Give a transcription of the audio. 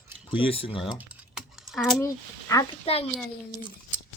VS인가요? 아니, 악당이야 얘는.